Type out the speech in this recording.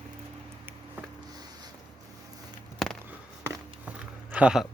Haha.